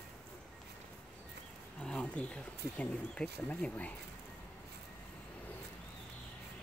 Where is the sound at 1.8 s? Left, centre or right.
Centre.